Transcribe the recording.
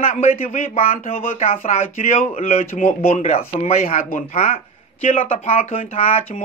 ណៈមេធាវីបានធ្វើការស្រាវជ្រាវលើឈ្មោះប៊ុនរស្មីហៅប៊ុនផា ជាលទ្ធផលឃើញថាឈ្មោះ